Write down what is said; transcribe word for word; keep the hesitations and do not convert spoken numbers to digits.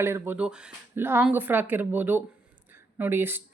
ಇರ್ಬೋದು, long frock ಇರ್ಬೋದು. ನೋಡಿ ಎಷ್ಟು.